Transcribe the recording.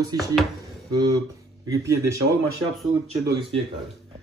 Și lipie de shawarma și absolut ce doriți fiecare.